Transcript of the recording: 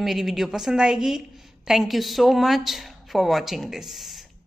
मेरी वीडियो पसंद आएगी। Thank you so much for watching this.